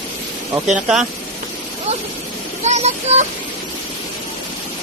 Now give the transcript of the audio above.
Okay na ka? Oh, kaya ko.